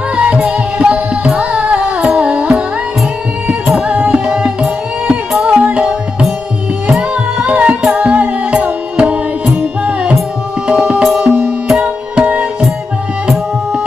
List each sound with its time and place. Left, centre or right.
0.1 s music: right
3.6 s music: centre
3.9 s music: right
4.3 s music: centre
5.5 s music: right